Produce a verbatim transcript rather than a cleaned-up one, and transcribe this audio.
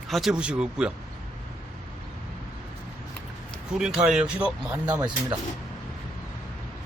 하체 부식 없고요. 후륜 타이어 역시도 많이 남아 있습니다.